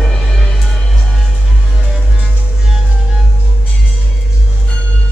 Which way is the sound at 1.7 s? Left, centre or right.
Centre.